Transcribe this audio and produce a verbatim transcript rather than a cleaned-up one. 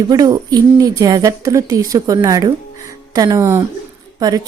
శివుడు ఇన్ని జాగ్రత్తలు తీసుకున్నాడు. తను పరు.